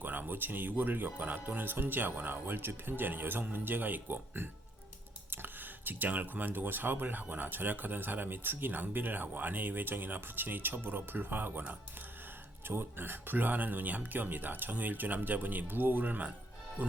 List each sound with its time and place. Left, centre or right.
0.0 s speech: right
12.6 s speech: right